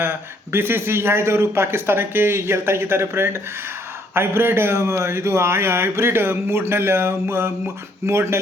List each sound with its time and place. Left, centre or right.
0.0 s speech: right